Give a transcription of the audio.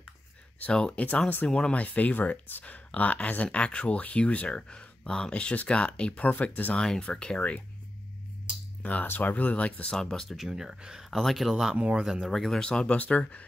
So it's honestly one of my favorites as an actual Huser. It's just got a perfect design for carry. So I really like the Sodbuster Jr. I like it a lot more than the regular Sodbuster.